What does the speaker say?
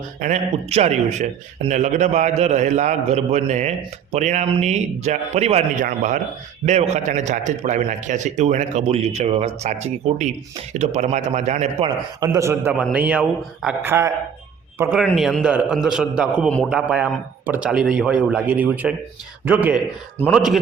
એણે ઉચ્ચાર્યું છે અને લગ્ન બાદ રહેલા ગર્ભને પરિવારની જાણ બહાર બે વખત એણે જાતે જ પડાવી નાખ્યા છે એવું એણે કબૂલ્યું છે. હવે વાત સાચી કે ખોટી એ તો પરમાત્મા જાણે, પણ અંધશ્રદ્ધામાં નહીં આવું. આખા પ્રકરણની અંદર અંધશ્રદ્ધા ખૂબ મોટા પાયા પર ચાલી રહી હોય એવું લાગી રહ્યું છે. જોકે મનોચિકિત્સા.